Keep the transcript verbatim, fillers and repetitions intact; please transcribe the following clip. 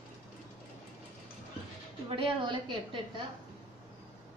ഇവിടെ അതുപോലെ കെട്ടിട്ട്.